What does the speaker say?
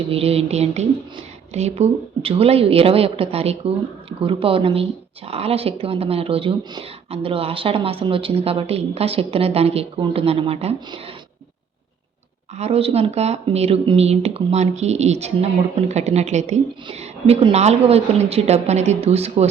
Video ఏంటి అంటే, రేపు జూలై 21వ తారీఖు గురు పౌర్ణమి, చాలా శక్తివంతమైన రోజు. అందులో ఆషాఢ మాసంలో వచ్చింది కాబట్టి ఇంకా శక్తి అనేది దానికి ఎక్కువ ఉంటుందన్నమాట. ఆ రోజు కనుక మీరు మీ ఇంటి గుమ్మానికి ఈ చిన్న ముడుపుని కట్టినట్లయితే మీకు నాలుగు వైపుల నుంచి డబ్బు అనేది దూసుకు.